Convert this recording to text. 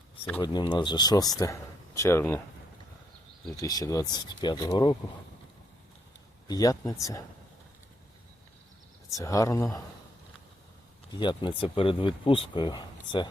Сьогодні у нас вже 6 червня 2025 року. П'ятниця. Це гарно. П'ятниця перед відпусткою. Це